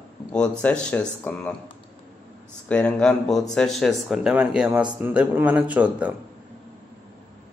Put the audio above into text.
Both sides చేసుకుందాం. Squaring on both sides చేసుకుంటే మనకి ఏమొస్తుందో ఇప్పుడు మనం చూద్దాం.